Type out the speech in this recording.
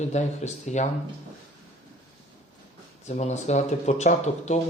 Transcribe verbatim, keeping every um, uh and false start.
Людей, християн. Це, можна сказати, початок того,